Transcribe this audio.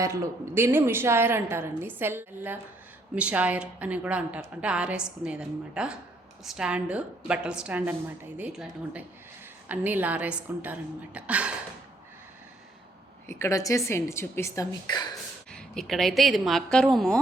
దీన్ని మిషాయర్ అంటారండి, సెల్ మిషాయర్ అని కూడా అంటారు. అంటే ఆరేసుకునేది అనమాట. స్టాండ్, బట్టల స్టాండ్ అనమాట ఇది. ఇట్లాంటివి ఉంటాయి అన్నీ ఇలా ఆరేసుకుంటారనమాట. ఇక్కడ వచ్చేసేయండి, చూపిస్తా మీకు. ఇక్కడైతే ఇది మా అక్క రూము.